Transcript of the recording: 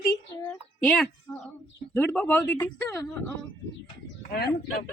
હે, ધૂળ બહુ ભાવતી હતી. હવે નથી.